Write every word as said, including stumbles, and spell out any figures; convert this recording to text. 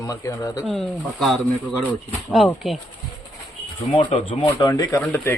మనకేం రాదు. పక్క ఆరు మీటర్లు కూడా వచ్చింది. ఓకే. జుమోటో, జుమోటో అండి, కరెంట్.